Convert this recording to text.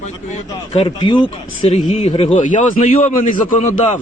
Карпюк Сергій Григорович. Я ознайомлений з законодавством.